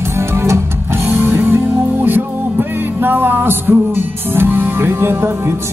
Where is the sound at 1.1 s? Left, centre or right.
Right.